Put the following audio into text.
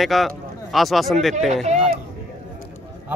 का आश्वासन देते हैं।